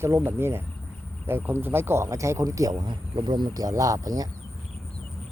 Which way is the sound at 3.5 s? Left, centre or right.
Right.